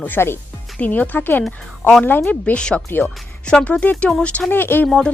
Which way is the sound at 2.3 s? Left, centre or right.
Centre.